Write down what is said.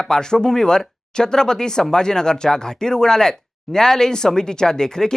पार्श्वभूमीवर छत्रपती संभाजीनगरच्या घाटी रुग्णालयात न्यायालयीन समितीच्या देखरेखीखाली.